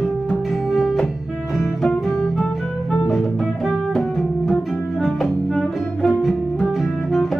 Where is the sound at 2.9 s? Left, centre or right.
Centre.